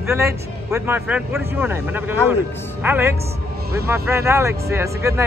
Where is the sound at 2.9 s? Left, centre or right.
Centre.